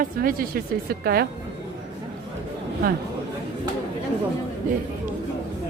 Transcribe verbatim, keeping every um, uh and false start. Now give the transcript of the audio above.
말씀해 주실 수 있을까요? 네. 네.